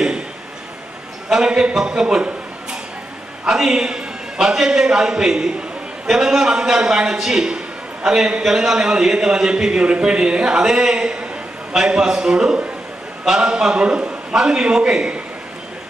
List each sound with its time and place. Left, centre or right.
1.3 s a man's voice: centre